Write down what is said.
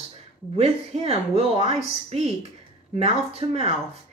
With him will I speak mouth to mouth,